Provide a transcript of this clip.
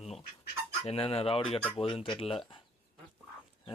என்னென்ன ராவடி கட்ட போகுதுன்னு தெரில.